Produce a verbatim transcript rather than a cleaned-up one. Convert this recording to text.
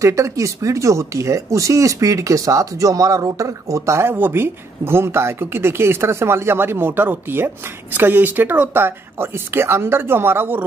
Stator की speed जो होती है उसी स्पीड के साथ जो हमारा रोटर होता है वो भी घूमता है। क्योंकि देखिए इस तरह से मान लीजिए हमारी मोटर होती है, इसका ये स्टेटर होता है और इसके अंदर जो हमारा वो।